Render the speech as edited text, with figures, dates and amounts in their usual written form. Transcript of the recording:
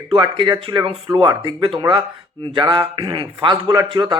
একটু আটকে যাচ্ছিলো এবং স্লোয়ার দেখবে তোমরা যারা ফাস্ট বোলার ছিল তারা।